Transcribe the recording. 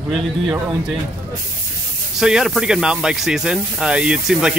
Really do your own thing. So you had a pretty good mountain bike season. It seemed like